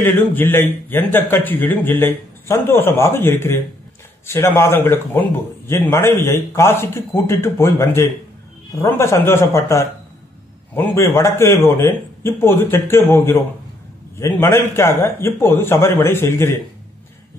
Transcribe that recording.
அரசியலிலும் இல்லை, எந்த கட்சியிலும் இல்லை. சந்தோஷமாக இருக்கிறேன். சில மாதங்களுக்கு முன்பு என் மனைவியை காசிக்கு கூட்டிட்டு போய் வந்தேன். ரொம்ப சந்தோஷப்பட்டார். முன்பே வடக்கே போனேன், இப்போது தெற்கே போகிறோம். என் மனைவிக்காக இப்போது சபரிமலை செல்கிறேன்.